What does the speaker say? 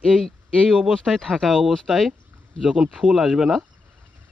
এই অবস্থায় থাকা অবস্থায় যখন ফুল আসবে না,